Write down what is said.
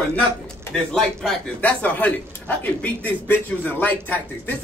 Nothing. There's light practice. That's 100. I can beat this bitch using light tactics. This